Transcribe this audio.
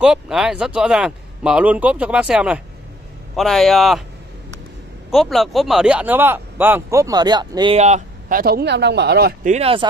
Cốp đấy, rất rõ ràng. Mở luôn cốp cho các bác xem này. Con này cốp là cốp mở điện nữa bác. Vâng, cốp mở điện thì hệ thống em đang mở rồi. Tí nữa.